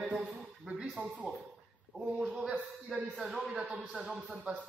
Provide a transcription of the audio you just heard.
En dessous, je me glisse en dessous en fait. Au moment où je renverse, il a mis sa jambe, il a tendu sa jambe, ça ne passe pas.